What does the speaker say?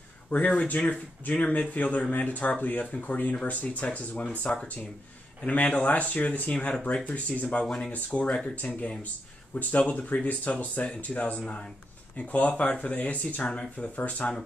We're here with junior midfielder Amanda Tarpley of Concordia University, Texas women's soccer team. And Amanda, last year the team had a breakthrough season by winning a school record 10 games, which doubled the previous total set in 2009, and qualified for the ASC tournament for the first time in